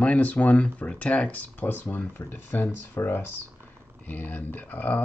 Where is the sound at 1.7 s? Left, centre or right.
Left.